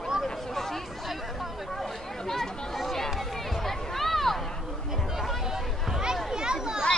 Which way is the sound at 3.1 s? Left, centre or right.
Centre.